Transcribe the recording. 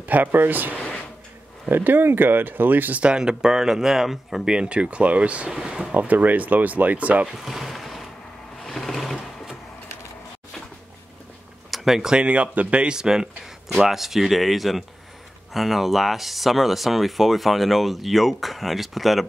Peppers, they're doing good. The leaves are starting to burn on them from being too close. I'll have to raise those lights up. Been cleaning up the basement the last few days, and I don't know, last summer, the summer before, we found an old yoke. And I just put that